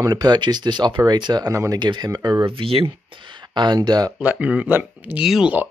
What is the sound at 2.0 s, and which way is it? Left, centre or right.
Speech, right.